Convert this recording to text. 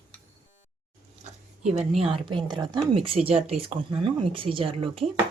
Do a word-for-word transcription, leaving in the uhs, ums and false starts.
ఇవన్నీ ఆరిపోయిన తర్వాత మిక్సీ జార్ తీసుకుంటున్నాను. మిక్సీ జార్లోకి.